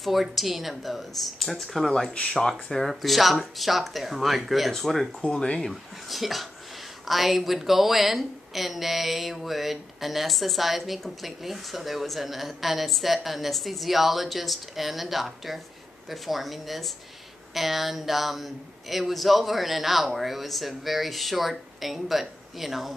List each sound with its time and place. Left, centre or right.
0.0 s a woman's voice: centre
5.2 s speech: left
5.6 s a woman's voice: centre